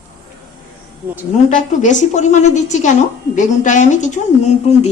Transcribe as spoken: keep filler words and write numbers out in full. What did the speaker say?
নুনটা একটু বেশি পরিমাণে দিচ্ছি কেন, বেগুনটায় আমি কিছু নুন টুন দিই।